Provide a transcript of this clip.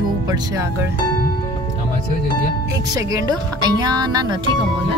જોવું પડશે આગળ. આમાં છે જગ્યા? એક સેકન્ડ, અહીંયા ના નથી કમલ.